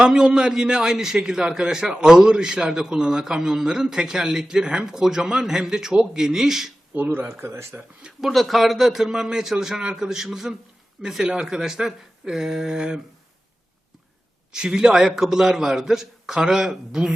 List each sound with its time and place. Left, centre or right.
0.0 s a man's voice: centre
6.9 s speech: right
7.4 s speech: right
8.2 s a man's voice: centre
14.5 s a man's voice: centre